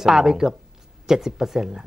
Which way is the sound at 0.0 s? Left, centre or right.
Centre.